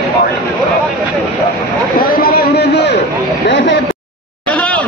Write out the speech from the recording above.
これまで触れず、冷静。